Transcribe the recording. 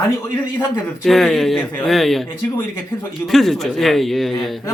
아니, 이 상태에서 처음에 이렇게 됐어요. 예, 지금은 이렇게 펼 수, 이 정도 펴졌죠. 예.